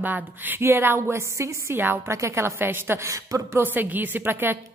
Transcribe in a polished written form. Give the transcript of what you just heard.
E era algo essencial para que aquela festa prosseguisse, para que